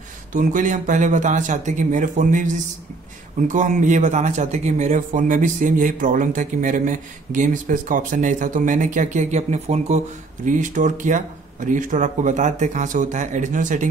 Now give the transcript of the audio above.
तो उनके लिए हम पहले बताना चाहते हैं कि मेरे फ़ोन में भी उनको हम ये बताना चाहते हैं कि मेरे फ़ोन में भी सेम यही प्रॉब्लम था कि मेरे में गेम स्पेस का ऑप्शन नहीं था। तो मैंने क्या किया कि अपने फ़ोन को रीस्टोर किया। रीस्टोर आपको बताते हैं कहाँ से होता है। Additional setting.